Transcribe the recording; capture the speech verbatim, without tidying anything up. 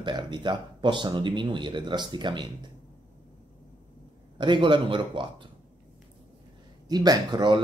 Perdita possano diminuire drasticamente. Regola numero quattro. Il bankroll.